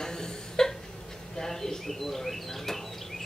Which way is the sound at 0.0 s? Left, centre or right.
Centre.